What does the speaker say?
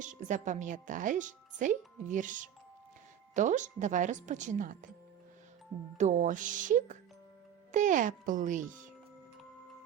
Запам'ятаєш цей вірш. Тож, давай розпочинати. Дощик теплий.